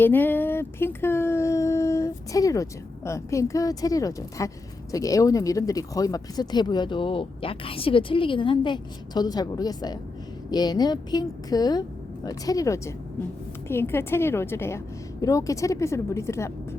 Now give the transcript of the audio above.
얘는 핑크 체리로즈. 핑크 체리로즈. 다 저기 에오니엄 이름들이 거의 막 비슷해 보여도 약간씩은 틀리기는 한데 저도 잘 모르겠어요. 얘는 핑크 체리로즈. 핑크 체리로즈래요. 이렇게 체리빛으로 물이 들어.